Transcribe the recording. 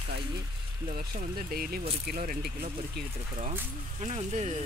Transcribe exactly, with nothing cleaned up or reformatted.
காய் இந்த வருஷம் வந்து டெய்லி ஒரு கிலோ ரெண்டு கிலோ பொறுக்கிக்கிட்டு இருக்கிறோம். ஆனால் வந்து.